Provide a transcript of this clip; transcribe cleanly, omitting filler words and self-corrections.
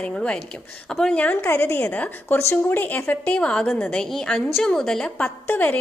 കാര്യങ്ങളുമായിരിക്കും. അപ്പോൾ ഞാൻ കരുതിയത് കുറച്ചും കൂടി എഫക്റ്റീവ് ആകുന്നത് ഈ 5 മുതൽ 10 വരെ.